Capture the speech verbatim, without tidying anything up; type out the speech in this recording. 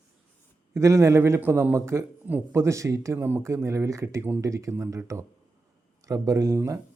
ഇതിൽ നിലവിലിപ്പോൾ നമുക്ക് മുപ്പത് ഷീറ്റ് നമുക്ക് നിലവിൽ കിട്ടിക്കൊണ്ടിരിക്കുന്നുണ്ട് കേട്ടോ, റബ്ബറിൽ നിന്ന്.